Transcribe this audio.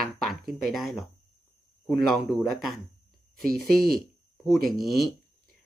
างปั่นขึ้นไปได้หรอก คุณลองดูแล้วกัน ซีซี่พูดอย่างนี้